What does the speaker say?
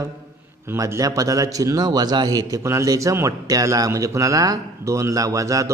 मधल्या पदाला चिन्ह वजा आहे, ते कोणाला द्यायचं? मोठ्याला. म्हणजे कोणाला? 2ला. वजा.